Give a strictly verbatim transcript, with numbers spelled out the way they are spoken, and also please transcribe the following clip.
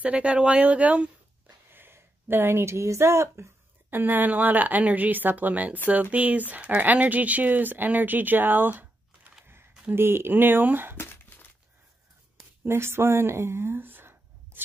That I got a while ago that I need to use up. And then a lot of energy supplements. So these are Energy Chews, Energy Gel, the Noom. This one is